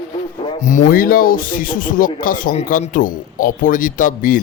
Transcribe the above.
মহিলা ও শিশু সুরক্ষা সংক্রান্ত অপরাজিতা বিল।